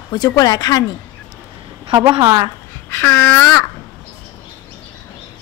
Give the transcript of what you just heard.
我就过来看你，好不好啊？好。